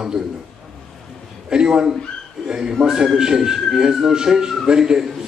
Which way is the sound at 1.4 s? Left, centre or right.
Centre.